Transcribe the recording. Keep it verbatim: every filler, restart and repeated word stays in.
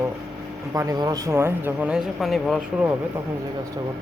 পানি ভরার সময় যখন এই যে পানি ভরা শুরু হবে তখন যে কাজটা করতে।